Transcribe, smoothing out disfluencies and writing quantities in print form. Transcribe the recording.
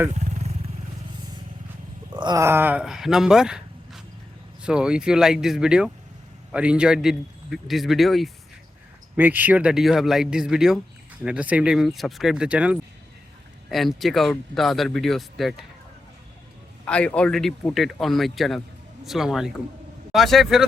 Number. So if you like this video or enjoyed this video, if make sure that you have liked this video and at the same time subscribe the channel and check out the other videos that I already put it on my channel. Assalamu alaikum. বাসায় ফেরত।